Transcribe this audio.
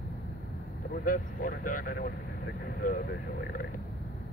Who's that? Morning Tower 9156, visually right.